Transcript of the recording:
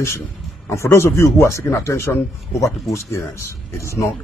And for those of you who are seeking attention over people's illness, it is not.